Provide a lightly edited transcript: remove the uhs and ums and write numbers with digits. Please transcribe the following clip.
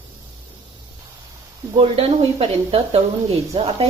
Golden होईपर्यंत तळून घ्यायचं. आता.